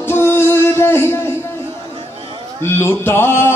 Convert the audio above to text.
रही लुटा।